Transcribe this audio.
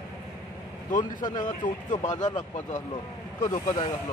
2 दिसांनी हांगा चवथीचो बाजार लागपाचो आसलो, कितको धोकादायक आसलो.